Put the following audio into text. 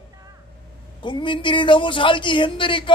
국민들이 너무 살기 힘드니까.